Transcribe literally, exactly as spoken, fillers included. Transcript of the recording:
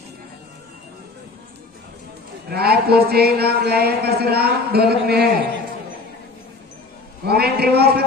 रायपुर से नाम लाए परशुराम ढोलक में है। Commentary box.